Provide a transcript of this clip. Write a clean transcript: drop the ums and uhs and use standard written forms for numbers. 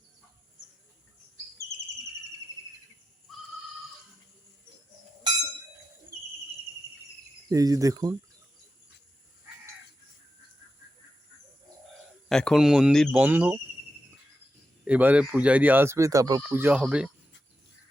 এই যে দেখুন, এখন মন্দির বন্ধ। এবারে পূজারি আসবে, তারপর পূজা হবে।